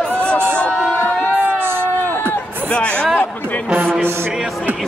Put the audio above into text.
Да, я мог бы где-нибудь сидеть в кресле и